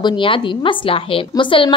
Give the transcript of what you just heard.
बुनियादी मसला है। मुसलमान।